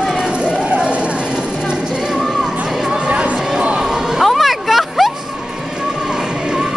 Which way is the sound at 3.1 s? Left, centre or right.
Right.